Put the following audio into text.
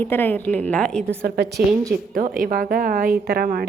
ಈ ಥರ ಇರಲಿಲ್ಲ, ಇದು ಸ್ವಲ್ಪ ಚೇಂಜ್ ಇತ್ತು. ಇವಾಗ ಈ ಥರ ಮಾಡಿ.